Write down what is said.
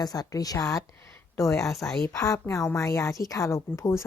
กษัตริย์ริชาร์ด โดยอาศัยภาพเงามายาที่คาร์โลเป็นผู้